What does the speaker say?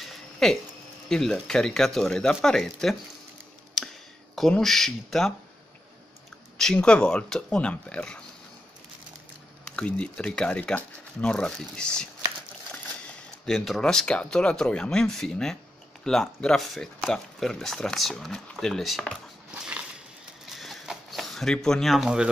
E il caricatore da parete con uscita 5 volt 1 ampere, quindi ricarica non rapidissima. Dentro la scatola troviamo infine la graffetta per l'estrazione delle SIM. Riponiamo.